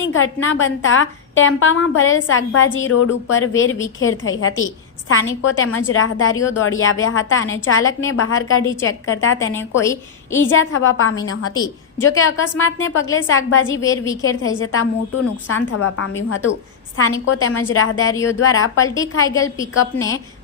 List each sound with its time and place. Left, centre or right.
0.0 s a woman's voice: left
9.6 s a woman's voice: centre
10.5 s a woman's voice: left
11.5 s a woman's voice: centre
12.2 s a woman's voice: left
13.8 s a woman's voice: centre
14.1 s a woman's voice: left
19.2 s a woman's voice: centre